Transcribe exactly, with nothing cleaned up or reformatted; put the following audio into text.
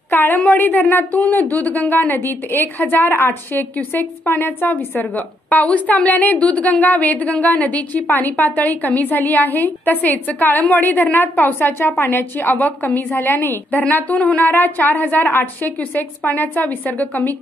काळम्मावाडी धरणातून दूधगंगा नदीत एक हजार आठशे क्युसेक्स पाण्याचा विसर्ग. पाऊस थांबल्याने दूधगंगा वेदगंगा नदीची पाणी पातळी कमी झाली आहे. तसेच काळम्मावाडी धरणात पावसाच्या पाण्याची आवक कमी झाल्याने धरणातून होणारा चार हजार आठशे क्युसेक्स पाण्याचा विसर्ग कमी.